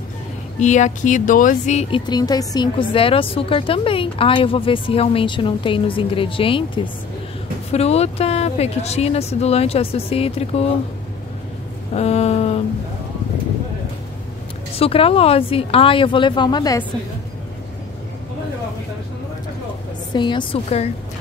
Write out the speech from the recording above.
E aqui 12,35, zero açúcar também. Ah, eu vou ver se realmente não tem nos ingredientes. Fruta, pectina, acidulante, ácido cítrico. Sucralose. Ah, eu vou levar uma dessa. Sem açúcar.